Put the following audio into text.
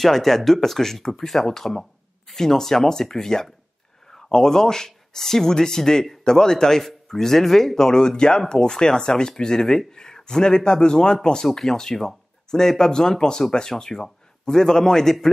Suis arrêté à deux parce que je ne peux plus faire autrement. Financièrement, c'est plus viable. En revanche, si vous décidez d'avoir des tarifs plus élevés dans le haut de gamme pour offrir un service plus élevé, vous n'avez pas besoin de penser au client suivant. Vous n'avez pas besoin de penser au patient suivant. Vous pouvez vraiment aider.